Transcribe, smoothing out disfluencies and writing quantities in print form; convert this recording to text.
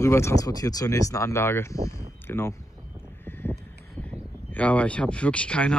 Rüber transportiert zur nächsten Anlage. Genau. Ja, aber ich habe wirklich keine